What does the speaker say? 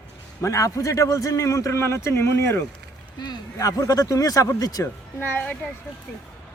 মানে আপু যেটা বলছেন নিমন্ত্রণ মানে হচ্ছে নিউমোনিয়া রোগ। আপুর কথা তুমিও সাপোর্ট দিচ্ছ? না, ওটা সত্যি।